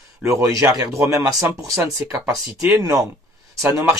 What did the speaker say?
Le Roijac arrière droit, même à 100% de ses capacités, non. Ça ne marche.